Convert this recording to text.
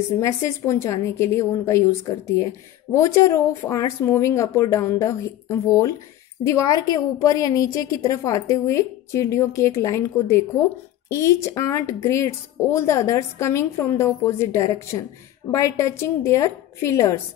Message पहुंचाने के लिए वो उनका यूज करती है। Watch a row of ants moving up और down the wall. दीवार के ऊपर या नीचे की तरफ आते हुए चींटियों की एक लाइन को देखो। Each ant greets all the others coming from the opposite direction by touching their feelers.